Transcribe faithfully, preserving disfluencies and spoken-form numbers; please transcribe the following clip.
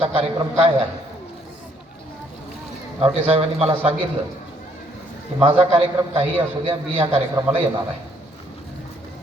कार्यक्रम काय आहे? आवटे साहेबांनी मला सांगितलं की माझा कार्यक्रम काही असू द्या, मी या कार्यक्रमाला येणार आहे.